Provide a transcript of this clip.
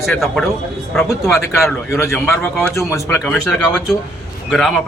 చేసేటప్పుడు ప్రభుత్వ అధికారులు ఈరోజు ఎంఆర్ఓ కావచ్చు, మున్సిపల్ కమిషనర్ కావచ్చు, గ్రామ.